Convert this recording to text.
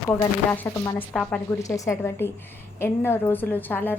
ఎక్కువగా నిరాశకు మనస్తాపానికి గురి చేసేటువంటి ఎన్నో రోజులు చాలా.